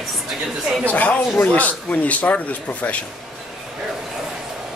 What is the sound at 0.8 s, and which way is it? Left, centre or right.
Speech, left.